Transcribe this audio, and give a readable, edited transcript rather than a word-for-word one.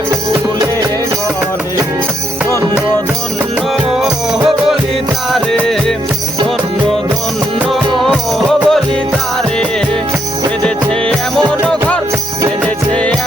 কুলে ঘরে। ধন্য ধন্য বলি তারে, ধন্য ধন্য বলি তারে, বেঁধেছে এমন ঘর, বেঁধেছে।